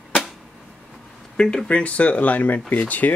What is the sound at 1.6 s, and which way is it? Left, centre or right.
Speech, left.